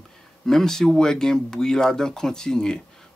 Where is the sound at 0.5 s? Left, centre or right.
Centre.